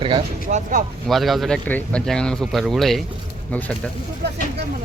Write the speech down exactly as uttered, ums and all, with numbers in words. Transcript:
का? वाजगाव. वाजगावचा ट्रॅक्टर आहे, पंचगंगा सुपर उळ आहे, बघू शकता.